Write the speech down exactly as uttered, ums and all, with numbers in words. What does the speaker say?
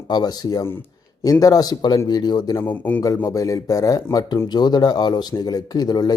அவசியம். இந்த ராசி பலன் வீடியோ தினமும் உங்கள் மொபைலில் பெற மற்றும் ஜோதிட ஆலோசனைகளுக்கு இதிலுள்ள.